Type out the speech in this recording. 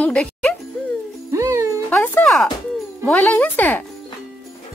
মোক দেখি? সঁচা ভয় লাগিছে?